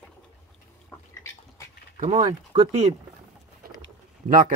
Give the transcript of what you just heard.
Come on, quit being knocking.